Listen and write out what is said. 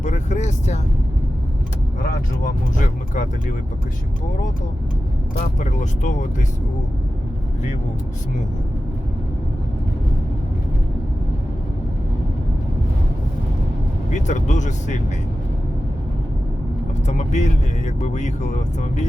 Перехрестя. Раджу вам вже вмикати лівий показчик повороту та перелаштовуватись у ліву смугу. Вітер дуже сильний. Автомобіль, якби ви їхали в автомобілі,